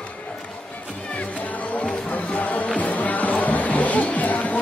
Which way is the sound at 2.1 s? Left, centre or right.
Left.